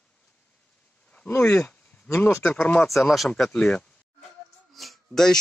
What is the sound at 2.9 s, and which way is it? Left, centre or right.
Speech, centre.